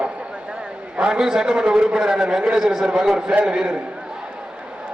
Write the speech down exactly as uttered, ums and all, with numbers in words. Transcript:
மாண்புமிகு சட்டமன்ற உறுப்பினர் அண்ணன் வெங்கடேஸ்வரர் சார்பாக ஒரு ஃபேன் வீரர்.